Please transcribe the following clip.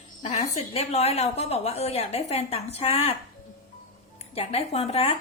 นะคะเสร็จเรียบร้อยเราก็บอกว่าเอออยากได้แฟนต่างชาติ อยากได้ความรัก